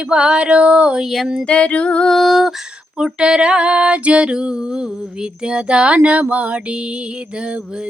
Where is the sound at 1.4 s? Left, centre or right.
Left.